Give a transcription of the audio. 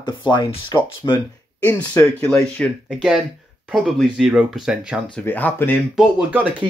The Flying Scotsman in circulation. Again, probably 0% chance of it happening, but we've got to keep